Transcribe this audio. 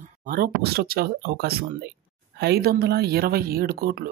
మరో పోస్టర్ వచ్చే అవకాశం ఉంది. 527 కోట్లు.